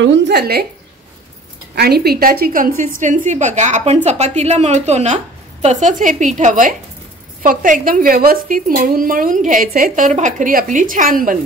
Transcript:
मळून झाले आणि पिठाची कन्सिस्टन्सी बघा, आपण चपातीला मळतो ना तसंच हे पीठ हवंय, फक्त एकदम व्यवस्थित मळून मळून घ्यायचंय तर भाकरी आपली छान बनते.